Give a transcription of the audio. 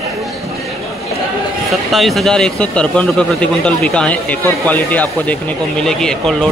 27,153 रुपये प्रति क्विंटल बिका है। एक और क्वालिटी आपको देखने को मिलेगी, एक और लोट।